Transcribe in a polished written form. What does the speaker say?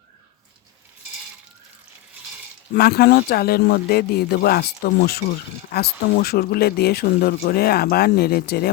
মাখানো চালের মধ্যে দিয়ে দেবো আস্ত মসুর। আস্ত মসুরগুলো দিয়ে সুন্দর করে আবার নেড়ে চেড়ে।